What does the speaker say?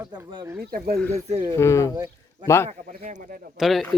แต่เบิ่ง มีแต่เบิ่งซื่อๆ พี่น้องเอ้ย ราคาก็บ่ได้แพงมาได้ดอก ตอนนี้